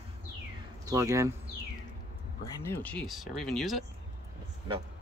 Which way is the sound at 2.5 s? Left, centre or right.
Centre.